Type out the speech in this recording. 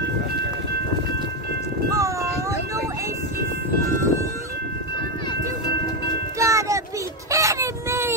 Oh, no ACC. You gotta be kidding me!